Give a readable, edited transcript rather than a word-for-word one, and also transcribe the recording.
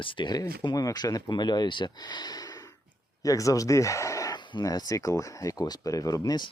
гривень, по-моєму, якщо я не помиляюся. Як завжди, цикл якогось перевиробництва.